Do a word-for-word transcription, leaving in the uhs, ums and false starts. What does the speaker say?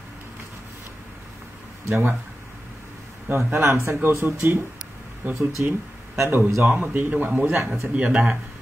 Đúng không ạ? Rồi ta làm sang câu số chín. Câu số chín ta đổi gió một tí đúng không ạ? Mỗi dạng nó sẽ đi là đà.